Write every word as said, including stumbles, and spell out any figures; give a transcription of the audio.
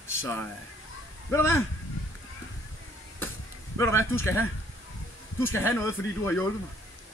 Så øh, ved du hvad? Ved du hvad, du skal have? Du skal have noget, fordi du har hjulpet mig.